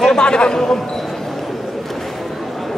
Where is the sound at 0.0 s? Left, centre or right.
Left.